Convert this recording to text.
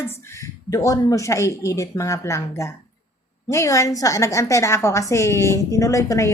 Doon mo siya i-edit, mga palangga. Ngayon, so nag-antay na ako kasi tinuloy ko na.